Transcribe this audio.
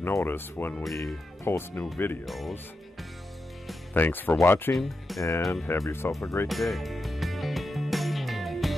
Notice when we post new videos. Thanks for watching and have yourself a great day.